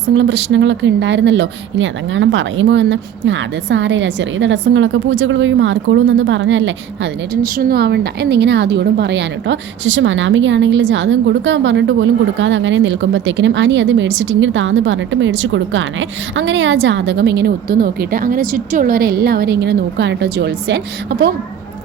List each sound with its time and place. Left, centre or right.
0.0 s a woman's voice: right
7.4 s a woman's voice: right